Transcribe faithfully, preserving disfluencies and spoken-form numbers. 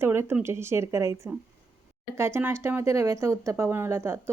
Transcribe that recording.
तेवढंच तुमच्याशी शेअर करायचं. सकाळच्या नाश्त्यामध्ये रव्याचा उत्तप्पा बनवला होता. तो.